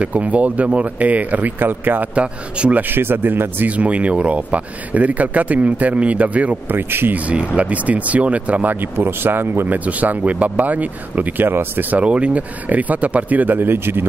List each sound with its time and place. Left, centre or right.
0.0 s speech: right
2.1 s speech: right
2.9 s speech: right
3.6 s speech: right
6.7 s speech: right
7.2 s speech: right
8.9 s speech: right
9.7 s speech: right
11.4 s speech: right
12.0 s speech: right